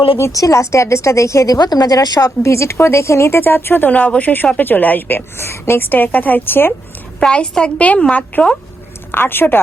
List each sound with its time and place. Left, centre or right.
0.3 s a woman's voice: left
1.5 s speech: left
2.4 s a woman's voice: left
7.2 s a woman's voice: centre
9.1 s speech: left